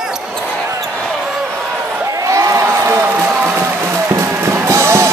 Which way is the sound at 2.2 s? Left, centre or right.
Right.